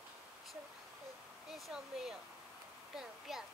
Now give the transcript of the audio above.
这上面有便便。